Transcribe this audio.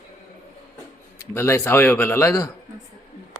ಬೆಲ್ಲ ಸಾವಯವ ಬೆಲ್ಲ ಅಲ್ಲ ಇದು? ಹಾಂ ಸರ್.